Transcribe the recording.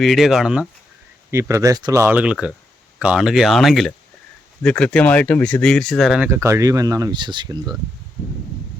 Video കാണുന്ന ഈ പ്രദേശത്തുള്ള ആളുകൾക്ക് കാണുകയാണെങ്കിൽ ഇത് കൃത്യമായിട്ടും വിശദീകരിച്ച് തരാനൊക്കെ കഴിയുമെന്നാണ് വിശ്വസിക്കുന്നത്.